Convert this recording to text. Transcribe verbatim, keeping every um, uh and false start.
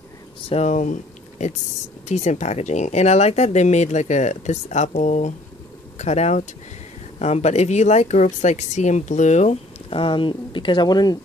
So it's decent packaging, and I like that they made like a this apple cutout. Um, but if you like groups like C N Blue, um, because I wouldn't.